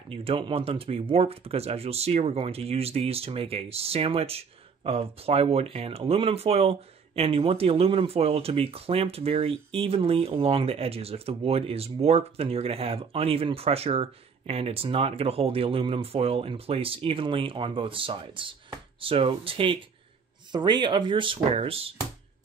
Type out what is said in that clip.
You don't want them to be warped because, as you'll see, we're going to use these to make a sandwich of plywood and aluminum foil, and you want the aluminum foil to be clamped very evenly along the edges. If the wood is warped, then you're going to have uneven pressure and it's not going to hold the aluminum foil in place evenly on both sides. So take three of your squares,